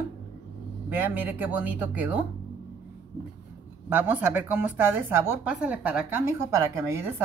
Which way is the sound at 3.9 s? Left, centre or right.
Centre.